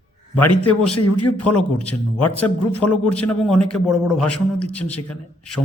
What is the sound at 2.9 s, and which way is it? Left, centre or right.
Mantra, centre.